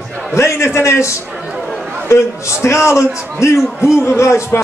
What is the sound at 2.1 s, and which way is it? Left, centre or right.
A man's voice, left.